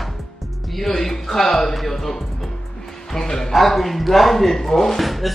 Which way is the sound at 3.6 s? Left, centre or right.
Centre.